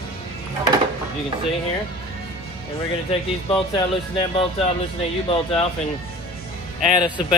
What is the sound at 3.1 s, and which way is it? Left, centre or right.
Speech, centre.